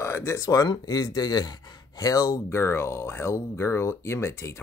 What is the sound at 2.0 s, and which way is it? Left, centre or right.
Speech, left.